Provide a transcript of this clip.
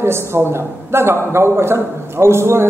ეს თხოვნა და გაუკვეთონ, აუსრულონ.